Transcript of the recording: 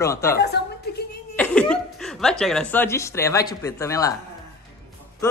Pronto, ó. Mas eu sou muito pequenininha. Vai, tia Graça, só de estreia. Vai, tio Pedro, também lá.